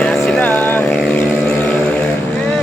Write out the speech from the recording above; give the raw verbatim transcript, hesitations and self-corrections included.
Na sila.